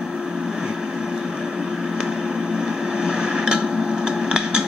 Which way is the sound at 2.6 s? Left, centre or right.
Centre.